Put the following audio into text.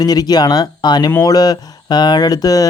ിരിക്കുകയാണ്. അനുമോള് അടുത്ത്.